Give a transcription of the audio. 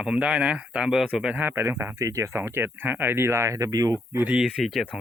ผมได้นะ ตามเบอร์ 0858134727 ฮะ ID Line WUT 47 2